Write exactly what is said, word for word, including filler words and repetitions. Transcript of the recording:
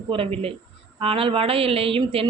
கூறவில்லை. ஆனால் வட எல்லையையும் தென்.